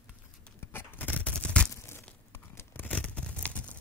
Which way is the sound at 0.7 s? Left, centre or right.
Left.